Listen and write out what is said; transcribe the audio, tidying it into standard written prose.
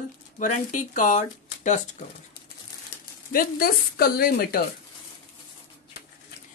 Warranty card, dust cover. With this colorimeter,